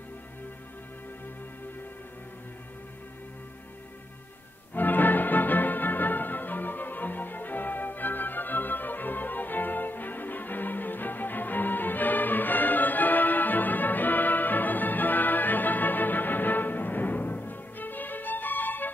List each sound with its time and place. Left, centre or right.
4.7 s music: left